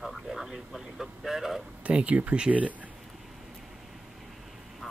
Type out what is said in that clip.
Okay, let me look that up. Thank you, appreciate it.